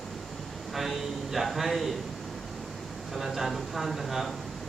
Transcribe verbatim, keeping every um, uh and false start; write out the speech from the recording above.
ให้อยากให้ คณาจารย์ทุกท่านนะครับ